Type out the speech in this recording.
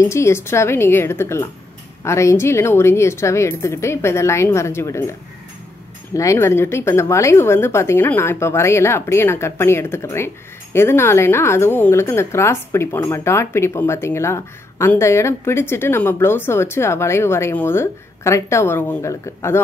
Inch எக்ஸ்ட்ராவே நீங்கள் எடுத்துக்கலாம். அரை இன்ச்சு இல்லைன்னா ஒரு இன்ச்சு எக்ஸ்ட்ராவே எடுத்துக்கிட்டு இப்போ இதை லைன் வரைஞ்சி விடுங்க. லைன் வரைஞ்சிட்டு இப்போ இந்த வளைவு வந்து பார்த்திங்கன்னா நான் இப்போ வரையலை, அப்படியே நான் கட் பண்ணி எடுத்துக்கிறேன். எதனாலனா அதுவும் உங்களுக்கு இந்த கிராஸ் பிடிப்போம், நம்ம டாட் பிடிப்போம் பார்த்தீங்களா, அந்த இடம் பிடிச்சிட்டு நம்ம ப்ளவுஸை வச்சு வளைவு வரையும் போது கரெக்டாக வரும் உங்களுக்கு. அதுவும்.